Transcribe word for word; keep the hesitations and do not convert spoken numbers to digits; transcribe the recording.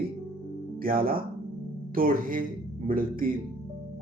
त्याला थोडे मिळतील.